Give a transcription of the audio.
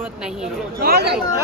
नहीं है।